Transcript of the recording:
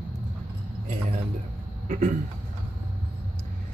And